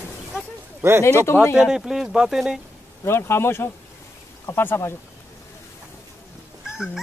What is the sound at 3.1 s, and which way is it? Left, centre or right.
Speech, left.